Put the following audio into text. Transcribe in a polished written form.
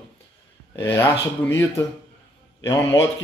Acha bonita. É uma moto que